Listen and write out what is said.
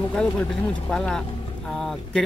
Con el presidente municipal.